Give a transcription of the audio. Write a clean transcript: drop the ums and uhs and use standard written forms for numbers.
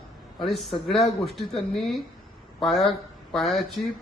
आणि सगळ्या गोष्टी त्यांनी पायाची.